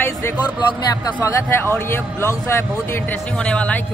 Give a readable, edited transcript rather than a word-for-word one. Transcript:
Guys एक और blog में आपका स्वागत है और ये ब्लॉग जो है बहुत ही इंटरेस्टिंग होने वाला है।